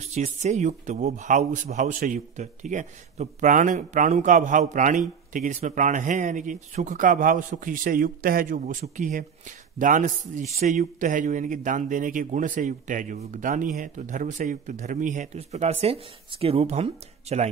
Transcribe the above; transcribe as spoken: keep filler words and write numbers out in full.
चीज से युक्त, वो भाव, उस भाव से युक्त, ठीक है। तो प्राण, प्राणों का भाव प्राणी, ठीक है, जिसमें प्राण है, यानी कि सुख का भाव सुख से युक्त है जो, वो सुखी है। दान से युक्त है जो, यानी कि दान देने के गुण से युक्त है जो, दानी है। तो धर्म से युक्त धर्मी है। तो इस प्रकार से इसके रूप हम चलाएंगे।